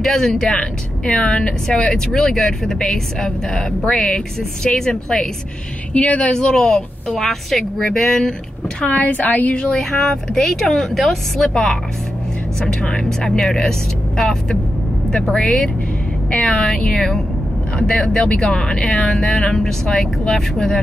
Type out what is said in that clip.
Doesn't dent. And so it's really good for the base of the braid because it stays in place. You know those little elastic ribbon ties I usually have? They'll slip off sometimes, I've noticed, off the braid, and you know, they'll be gone, and then I'm just like left with an